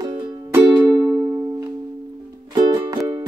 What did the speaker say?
(no speech)